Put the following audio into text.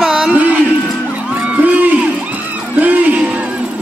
On. 3, 3, 3.